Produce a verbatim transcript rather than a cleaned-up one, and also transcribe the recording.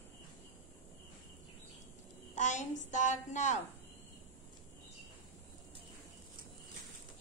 Time start now.